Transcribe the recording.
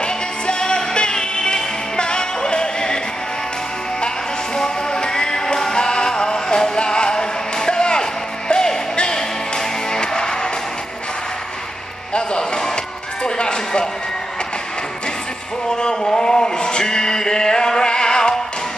I guess I made it my way. I just wanna live while I'm alive. Tényleg! Hey, így! Ez az. Sztori másik fele. This is for the one who's too damn round.